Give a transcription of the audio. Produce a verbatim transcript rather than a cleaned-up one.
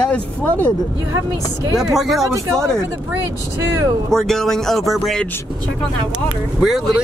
That is flooded. You have me scared. That parking lot was flooded. Over the bridge too. We're going over bridge. Check on that water. We're literally.